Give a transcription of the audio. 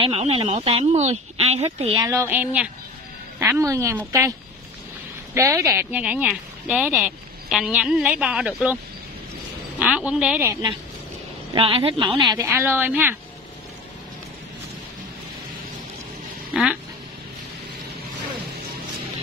Mẫu này là mẫu 80, ai thích thì alo em nha. 80.000 một cây. Đế đẹp nha cả nhà, đế đẹp, cành nhánh lấy bo được luôn. Đó, quấn đế đẹp nè. Rồi ai thích mẫu nào thì alo em ha. Đó.